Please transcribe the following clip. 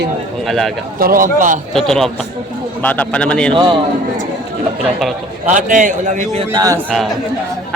Pang alaga. Turuan pa. Tuturuan pa. Bata pa naman yan. Oo. Tuturuan pa to. Ate, wala may pinataas. Ah.